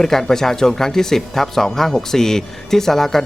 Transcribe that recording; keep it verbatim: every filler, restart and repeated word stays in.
บริการประชาชนครั้งที่ สิบทับสองห้าหกสี่ ที่ศาลาการ